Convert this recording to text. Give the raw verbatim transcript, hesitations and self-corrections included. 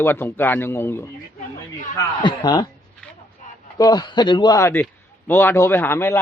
วันสงกรานต์ยังงงอยู่ ชีวิตมันไม่มีค่าเลย ฮะ ก็ ถึงว่าดิเมื่อวานโทรไปหาแม่